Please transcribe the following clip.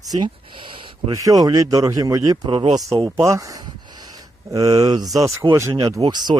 Про що говорить, дорогі мої, пророцтво УПА за сходження 200.